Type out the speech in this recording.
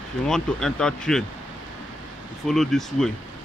If you want to enter train, you follow this way.